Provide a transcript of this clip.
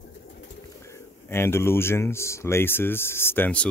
Andalusians, laces, stencils.